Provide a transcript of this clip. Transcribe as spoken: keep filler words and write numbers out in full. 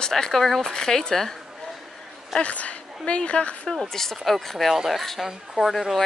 Was het eigenlijk alweer helemaal vergeten. Echt mega gevuld. Het is toch ook geweldig, zo'n corduroy.